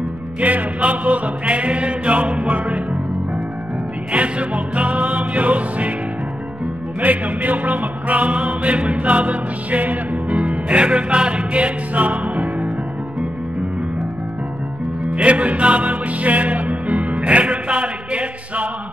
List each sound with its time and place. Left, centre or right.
0.4 s music: right
4.1 s music: right
7.0 s music: right
15.0 s music: right